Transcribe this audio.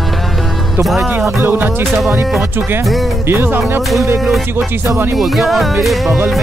तो भाई जी हम लोग ना चीसापानी पहुंच चुके हैं। ये जो सामने आप पुल देख रहे हो उसी को चीसापानी बोलते हैं। और मेरे बगल में